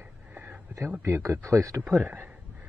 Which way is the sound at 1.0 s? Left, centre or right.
Right.